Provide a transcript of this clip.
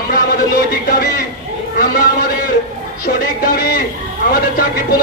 আমরা আমাদের নৈতিক দাবি, আমরা আমাদের সঠিক দাবি, আমাদের চাকরি।